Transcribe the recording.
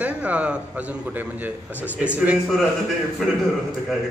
अजून कुठे, म्हणजे असं स्पेसिफिक? एक्सपिरियन्सवर आता ते पुढे ठरवलं काय.